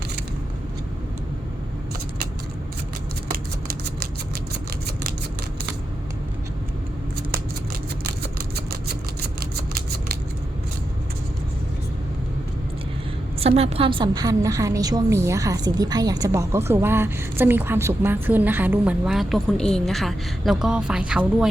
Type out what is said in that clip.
สำหรับความสัมพันธ์นะคะในช่วงนี้อะค่ะสิ่งที่ไพ่อยากจะบอกก็คือว่าจะมีความสุขมากขึ้นนะคะ ดูเหมือนว่าตัวคุณเองนะคะแล้วก็ฝ่ายเขาด้วย